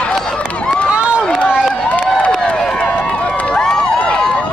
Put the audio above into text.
Oh my!